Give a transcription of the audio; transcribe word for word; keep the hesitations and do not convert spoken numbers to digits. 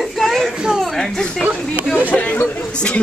Guys, so just taking video.